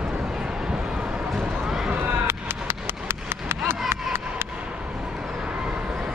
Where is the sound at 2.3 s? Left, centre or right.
Right.